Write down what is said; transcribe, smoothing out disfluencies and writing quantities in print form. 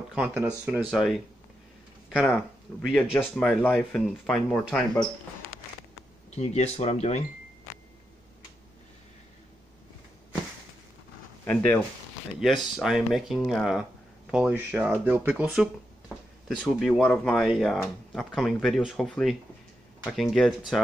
Content as soon as I kind of readjust my life and find more time. But can you guess what I'm doing? And dill. Yes, I am making Polish dill pickle soup. This will be one of my upcoming videos. Hopefully I can get